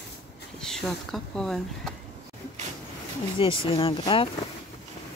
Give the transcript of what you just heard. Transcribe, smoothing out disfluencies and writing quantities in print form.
Еще откапываем. Здесь виноград.